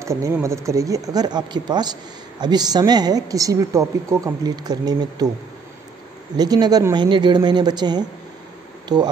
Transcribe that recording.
करने में मदद करेगी, अगर आपके पास अभी समय है किसी भी टॉपिक को कंप्लीट करने में तो। लेकिन अगर महीने डेढ़ महीने बचे हैं तो।